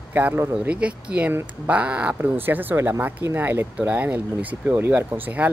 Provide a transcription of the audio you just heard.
Carlos Rodríguez, quien va a pronunciarse sobre la máquina electoral en el municipio de Bolívar. Concejal,